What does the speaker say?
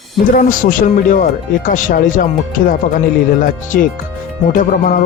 मित्रांनो, सोशल मीडियावर एका शाळेच्या मुख्याध्यापकाने लिहिलेला चेक मोठ्या प्रमाणावर.